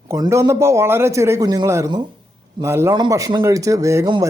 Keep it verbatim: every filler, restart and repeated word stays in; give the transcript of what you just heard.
കൊണ്ടുവന്നപ്പോൾ വളരെ ചെറിയ കുഞ്ഞുങ്ങളായിരുന്നു. നല്ലോണം ഭക്ഷണം കഴിച്ച് വേഗം.